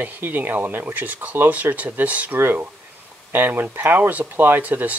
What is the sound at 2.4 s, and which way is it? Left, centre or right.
Speech, right.